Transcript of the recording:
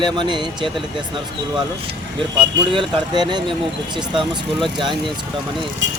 లేమని చేతులు ఎత్తేస్తున్నారు స్కూల్ వాళ్ళు. మీరు 13,000 కడితేనే మేము బుక్స్ ఇస్తాము, స్కూల్లో జాయిన్ చేసుకుంటామని.